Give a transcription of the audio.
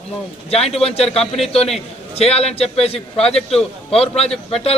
Joint venture కంపెనీతోని చేయాలని చెప్పేసి power project పెట్టాలి.